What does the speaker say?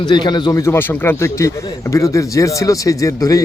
যে এখানে জমি জমা সংক্রান্ত একটি বিরোধের জের ছিল, সেই জের ধরেই।